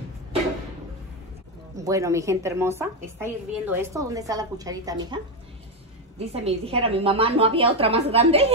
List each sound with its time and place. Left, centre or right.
1.8 s a woman's voice: centre